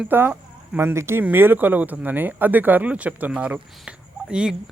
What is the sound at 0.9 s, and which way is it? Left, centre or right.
Speech, right.